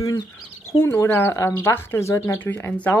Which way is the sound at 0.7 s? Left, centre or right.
Left.